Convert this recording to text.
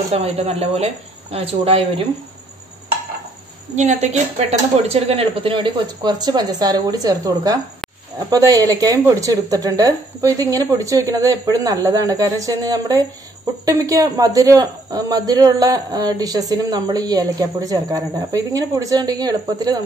കൊടുത്താൽ മതിട്ടോ, നല്ലപോലെ ചൂടായി വരും. ഇതിനകത്തേക്ക് പെട്ടെന്ന് പൊടിച്ചെടുക്കാൻ എളുപ്പത്തിന് വേണ്ടി കുറച്ച് പഞ്ചസാര കൂടി ചേർത്ത് കൊടുക്കാം. അപ്പോൾ അത് ഏലക്കായും പൊടിച്ചെടുത്തിട്ടുണ്ട്. അപ്പോൾ ഇതിങ്ങനെ പൊടിച്ചു വെക്കുന്നത് എപ്പോഴും നല്ലതാണ്. കാരണം വെച്ച് കഴിഞ്ഞാൽ നമ്മുടെ ഒട്ടുമിക്ക മധുരമുള്ള ഡിഷസിനും നമ്മൾ ഈ ഏലക്കാപ്പൊടി ചേർക്കാറുണ്ട്. അപ്പോൾ ഇതിങ്ങനെ പൊടിച്ചിട്ടുണ്ടെങ്കിൽ എളുപ്പത്തിൽ.